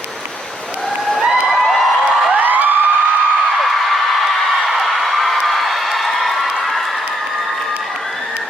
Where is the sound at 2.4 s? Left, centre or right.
Right.